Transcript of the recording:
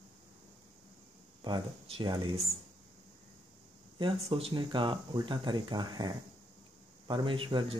पद 46। यह सोचने का उल्टा तरीका है। परमेश्वर।